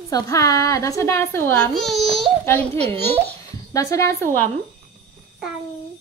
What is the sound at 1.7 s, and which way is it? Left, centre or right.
A child's voice, centre.